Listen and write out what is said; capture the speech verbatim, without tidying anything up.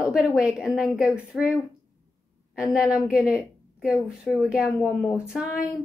Little bit of wig and then go through, and then I'm gonna go through again one more time.